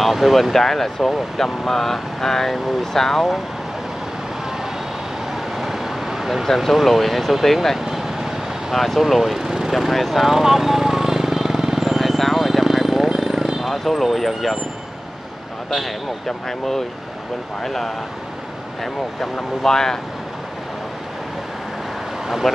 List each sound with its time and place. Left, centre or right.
0.0 s speech: centre
5.3 s vehicle: centre
6.6 s speech: centre
7.8 s vehicle: centre
8.7 s speech: centre
9.4 s lawn mower: centre
9.7 s vehicle: centre
13.6 s speech: centre
15.7 s speech: centre
19.6 s speech: centre